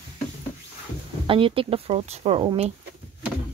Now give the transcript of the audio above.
And you take the fruits for Umi.